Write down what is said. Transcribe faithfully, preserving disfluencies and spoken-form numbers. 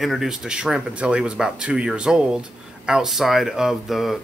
Introduced to shrimp until he was about two years old, outside of the